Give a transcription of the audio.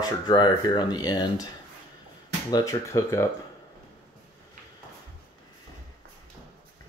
Washer dryer here on the end. Electric hookup.